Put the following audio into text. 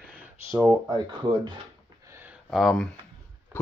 So I could put